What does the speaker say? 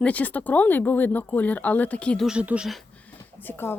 Не чистокровний, бо видно колір, але такий дуже-дуже цікавий.